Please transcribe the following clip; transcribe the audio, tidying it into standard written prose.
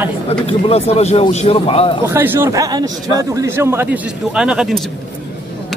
هذيك البلاصة راه جاو شي ربعه. واخا يجيو ربعه، أنا شفت هذوك اللي جاو ما غاديش يجبدوا، أنا غادي نجبد.